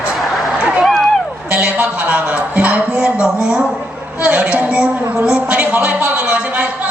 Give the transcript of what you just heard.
แต่แรงปั้มพารามา เห็นไหมเพื่อนบอกแล้ว เดี๋ยว จันแดงเป็นคนไล่ อันนี้เขาไล่ปั้มกันมาใช่ไหม